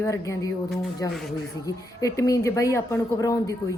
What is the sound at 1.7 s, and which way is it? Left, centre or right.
Speech, centre.